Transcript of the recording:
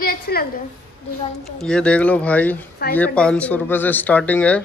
भी अच्छे लग रहे हैं डिजाइन। ये देख लो भाई, ये 500 रुपये से स्टार्टिंग है।